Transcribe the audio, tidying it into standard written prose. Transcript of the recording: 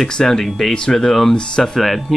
Sick sounding bass rhythms, stuff that, you